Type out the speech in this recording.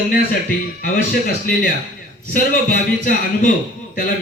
जगण्यासाठी आवश्यक असलेल्या सर्व बाबीचा अनुभव त्याला.